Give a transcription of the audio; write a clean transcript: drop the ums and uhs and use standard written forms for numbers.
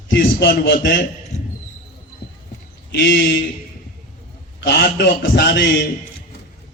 తీసుకొని పోతే ఈ కార్డు ఒకసారి.